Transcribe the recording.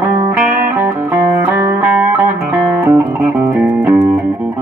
(no speech)